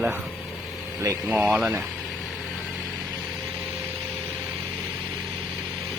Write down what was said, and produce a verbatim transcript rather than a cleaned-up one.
แล้ว เหล็กงอแล้วเนี่ย